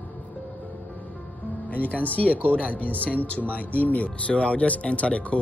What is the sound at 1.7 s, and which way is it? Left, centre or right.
Speech, left.